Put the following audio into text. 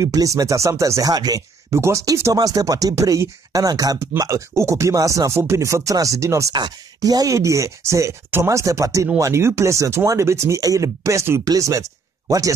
Replacement a sometimes ɛha adwen, because if Thomas Partey pere yi ɛna nka wokɔpie ma Arsenal fo mpanyinfo tena ase di nɔps a deɛ ayɛ deɛ sɛ Thomas Partey no wa ne replacement wɔn na ebɛtumi ɛyɛ the best replacement. Wate.